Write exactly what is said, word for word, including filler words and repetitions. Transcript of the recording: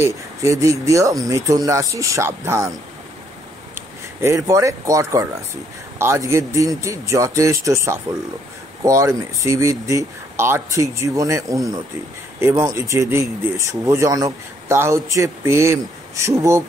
সেদিক দিয়েও মিথুন রাশি সাবধান। এরপরে কর্কট রাশি। আজকের দিনটি যথেষ্ট সাফল্য, কর্মে শ্রীবৃদ্ধি, আর্থিক জীবনে উন্নতি এবং যেদিক দিয়ে শুভজনক তা হচ্ছে প্রেম, শুভ।